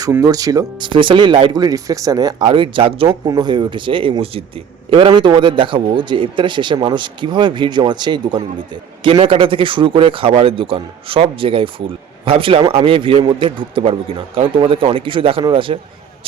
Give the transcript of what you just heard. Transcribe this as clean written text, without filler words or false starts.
সুন্দর ছিল। স্পেশালি লাইটগুলির রিফ্লেকশনে আরোই জাঁকজমকপূর্ণ হয়ে উঠেছে এই মসজিদটি। এবার আমি তোমাদের দেখাবো যে ইফতারের শেষে মানুষ কিভাবে ভিড় জমাচ্ছে এই দোকানগুলিতে। কেনাকাটা থেকে শুরু করে খাবারের দোকান, সব জায়গায় ফুল। ভাবছিলাম আমি এই ভিড়ের মধ্যে ঢুকতে পারবো কিনা, কারণ তোমাদেরকে অনেক কিছু দেখানোর আছে।